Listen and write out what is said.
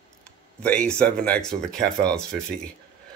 The A7X with the KEF LS50.